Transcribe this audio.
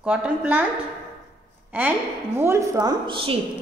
Cotton plant and wool from sheep.